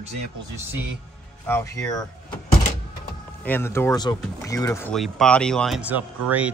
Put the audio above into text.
Examples you see out here, and the doors open beautifully. Body lines up great.